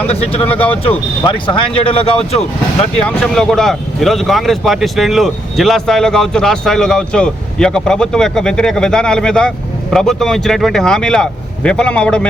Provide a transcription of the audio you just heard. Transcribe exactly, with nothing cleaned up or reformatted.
సందర్శించడంలో కావచ్చు, వారికి సహాయం చేయడంలో కావచ్చు, ప్రతి అంశంలో కూడా ఈరోజు కాంగ్రెస్ పార్టీ శ్రేణులు జిల్లా స్థాయిలో కావచ్చు, రాష్ట్ర స్థాయిలో కావచ్చు, ఈ యొక్క ప్రభుత్వం యొక్క వ్యతిరేక విధానాల మీద, ప్రభుత్వం ఇచ్చినటువంటి హామీల విఫలం అవడం.